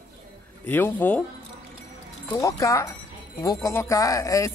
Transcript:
Eu vou colocar.